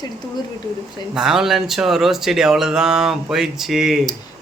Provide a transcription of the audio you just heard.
செடி துளிர் விட்டுவிடு ஃப்ரெண்ட்ஸ். நாங்களும் நினச்சோம் ரோஸ் செடி அவ்வளோதான் போயிடுச்சு.